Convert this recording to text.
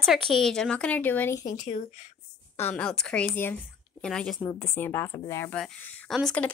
That's our cage. I'm not going to do anything too else crazy. And I just moved the sand bath over there, but I'm just going to